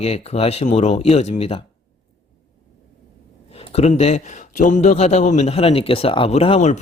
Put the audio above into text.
거하심으로 이어집니다. 그런데 좀 더 가다 보면 하나님께서 아브라함을